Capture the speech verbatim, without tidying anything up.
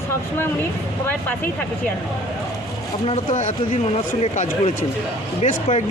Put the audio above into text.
সবসময় উনি সবার পাশেই থাকে চেয়ারম্যান। আপনারা তো এতদিন ওনার সঙ্গে কাজ করেছেন, বেশ কয়েকদিন।